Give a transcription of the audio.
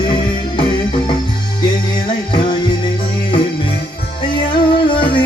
ပြန်ရင်လိုက်ထားရင်နေမယ်အယံလွန်။